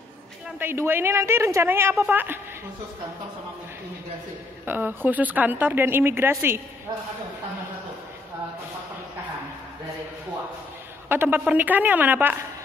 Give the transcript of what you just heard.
Di lantai 2 ini nanti rencananya apa, Pak? Khusus kantor sama imigrasi. Khusus kantor dan imigrasi. Ada tambah satu, tempat pernikahan dari KUA. Oh, tempat pernikahan yang mana, Pak?